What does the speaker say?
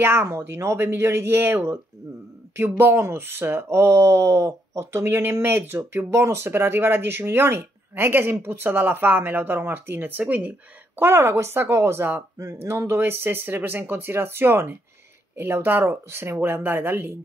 Parliamo di 9 milioni di euro più bonus o 8 milioni e mezzo più bonus per arrivare a 10 milioni, non è che si impuzza dalla fame Lautaro Martinez. Quindi qualora questa cosa non dovesse essere presa in considerazione e Lautaro se ne vuole andare dall'Inter,